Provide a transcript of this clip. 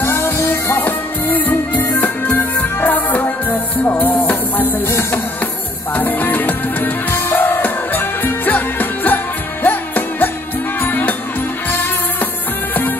มีคน ร่ำรวยเงินทองมาซื้อเจ้าไป